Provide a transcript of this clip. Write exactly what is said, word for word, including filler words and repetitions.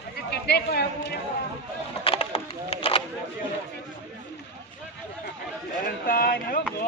କେତେ?